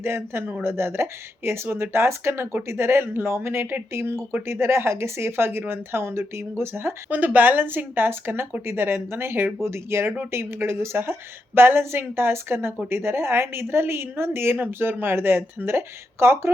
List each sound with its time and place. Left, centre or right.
0.0 s a woman's voice: right
7.1 s a woman's voice: right